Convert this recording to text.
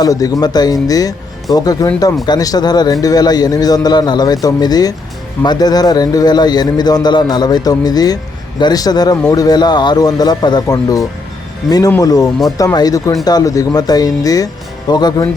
దిగుమతి అయింది. ఒక క్వింటం కనిష్ట ధర 2849, మధ్య ధర 2849, గరిష్ట ధర 3611. మినుములు మొత్తం 5 క్వింటాలు దిగుమతి అయింది. ఒక క్వింటల్.